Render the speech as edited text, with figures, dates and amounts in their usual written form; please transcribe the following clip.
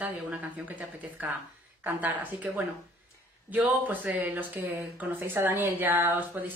De una canción que te apetezca cantar. Así que bueno, yo, pues los que conocéis a Daniel ya os podéis